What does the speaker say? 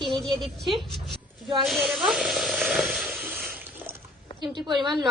চিনি দিয়ে দিচ্ছি, জল দিয়ে দেবো চিমটি পরিমাণ।